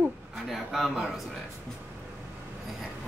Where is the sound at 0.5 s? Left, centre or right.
Centre.